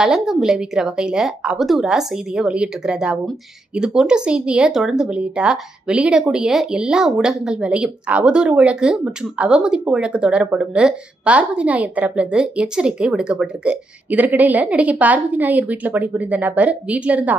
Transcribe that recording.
களங்கம் விளைவிக்கிற வகையில அவதூறா செய்தியை வெளியிட்டிருக்கிறதாவும், இது போன்ற செய்தியை தொடர்ந்து வெளியிடக்கூடிய எல்லா ஊடகங்கள் மேலையும் அவதூறு வழக்கு மற்றும் அவமதிப்பு வழக்கு தொடரப்படும்னு பார்வதி நாயர் தரப்புல இருந்து எச்சரிக்கை விடுக்கப்பட்டிருக்கு. இதற்கிடையில நடிகை பார்வதி நாயர் வீட்டுல பணிபுரிந்த நபர் வீட்டுல இருந்த